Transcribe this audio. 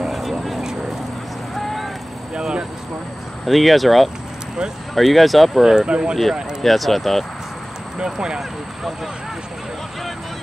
I'm not sure. Yellow. I think you guys are up. What? Are you guys up or? By one try. Yeah, that's what I thought. No point after. Just one try.